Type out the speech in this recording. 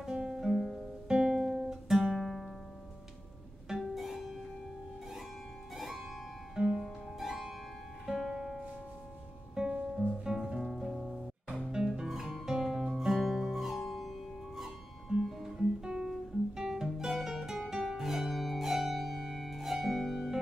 (no speech)